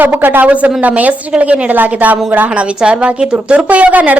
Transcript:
ಕಬ್ಬು ಕಟಾವು ಸಂಬಂಧ ಮೇಸ್ತ್ರಿಗಳಿಗೆ ನೀಡಲಾಗಿದ್ದ ಮುಂಗಡ ಹಣ ವಿಚಾರವಾಗಿ ದುರುಪಯೋಗ.